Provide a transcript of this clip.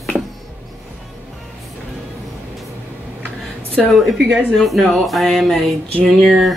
So if you guys don't know, I am a junior